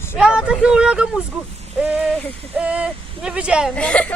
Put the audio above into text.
Ja mam takiego laga mózgu. Nie wiedziałem, nie?